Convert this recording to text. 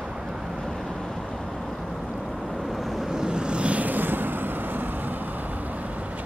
(no speech)